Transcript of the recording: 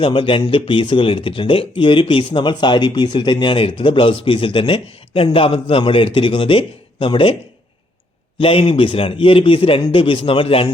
നമ്മൾ രണ്ട് പീസുകൾ എടുത്തിട്ടുണ്ട്. ഈ ഒരു പീസ് നമ്മൾ സാരി പീസിൽ തന്നെയാണ് എടുത്തത്, ബ്ലൗസ് പീസിൽ തന്നെ. രണ്ടാമത് നമ്മൾ എടുത്തിരിക്കുന്നത് നമ്മുടെ ലൈനിങ് പീസിലാണ്. ഈ ഒരു പീസ് രണ്ട് പീസ് നമ്മൾ രണ്ട്